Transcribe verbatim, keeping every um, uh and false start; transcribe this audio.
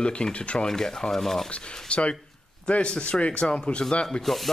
Looking to try and get higher marks. So there's the three examples of that. We've got